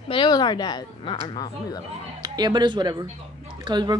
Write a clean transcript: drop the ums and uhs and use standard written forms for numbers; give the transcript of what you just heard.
But it was our dad, not our mom. We love our mom. Yeah, but it's whatever. Because we're